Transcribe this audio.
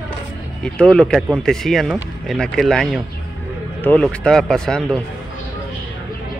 Y todo lo que acontecía, ¿no? En aquel año, todo lo que estaba pasando.